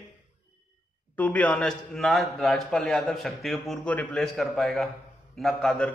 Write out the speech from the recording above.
To be honest ना राजपाल यादव शक्ति कपूर को replace कर पाएगा, ना कादर।